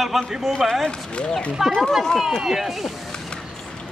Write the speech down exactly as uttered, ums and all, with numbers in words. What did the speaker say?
Panthi movement. Yes.